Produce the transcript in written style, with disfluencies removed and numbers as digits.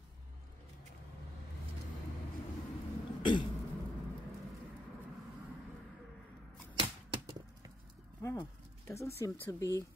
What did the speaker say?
Oh, doesn't seem to be.